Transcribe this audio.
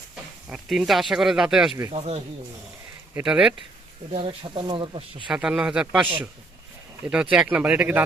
আর তিনটা আশা করে দাঁতে আসবে। দাঁতে আসি যাবে। এটা রেট? এটা আর 57,500। 57,500। এটা হচ্ছে এক নাম্বার। এটা কি?